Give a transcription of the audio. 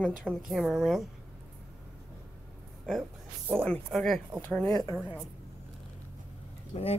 I'm going to turn the camera around. Oh, well, let me, okay, I'll turn it around.